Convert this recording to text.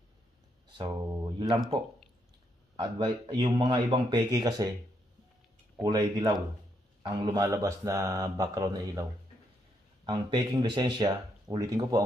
So, yun lang po. Yung mga ibang peke kasi, kulay dilaw ang lumalabas na background na ilaw. Ang peking lisensya, ulitin ko po,